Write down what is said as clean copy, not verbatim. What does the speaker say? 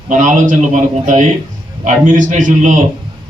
మన ఆలోచనలు మనకు ఉంటాయి. అడ్మినిస్ట్రేషన్లో.